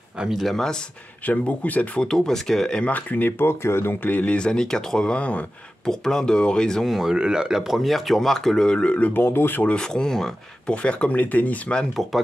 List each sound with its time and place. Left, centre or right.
0.3 s speech: centre
1.2 s speech: left
2.0 s speech: centre
2.8 s speech: left
3.6 s speech: left
4.0 s speech: left
4.4 s speech: centre
5.9 s speech: centre
6.8 s speech: centre
7.1 s speech: centre; by 9.1 s left
9.1 s speech: left
9.7 s speech: centre
10.7 s speech: left
11.9 s speech: centre